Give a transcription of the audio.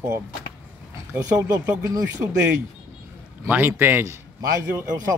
Pobre. Eu sou o doutor que não estudei. Mas entende. Mas eu só